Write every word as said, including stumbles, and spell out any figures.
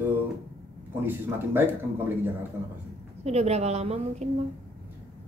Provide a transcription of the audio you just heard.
Kondisi semakin baik akan kembali ke Jakarta lah pasti. Sudah berapa lama mungkin, Bang?